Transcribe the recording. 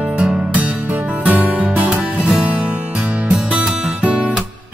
(no speech)